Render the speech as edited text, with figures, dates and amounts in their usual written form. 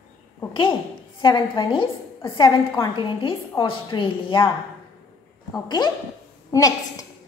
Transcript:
Okay, seventh continent is Australia. Okay, next.